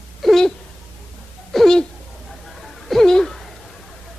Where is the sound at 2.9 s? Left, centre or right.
Centre.